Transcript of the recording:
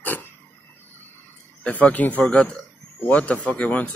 I fucking forgot what the fuck I want to.